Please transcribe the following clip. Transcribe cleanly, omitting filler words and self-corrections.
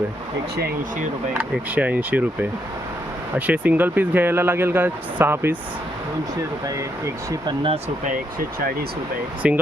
180 रुपये. 180 रुपये. असे सिंगल पीस घ्यायला लागेल का सहा पीस? 200 रुपये, 150 रुपये, 140 रुपये. सिंगल.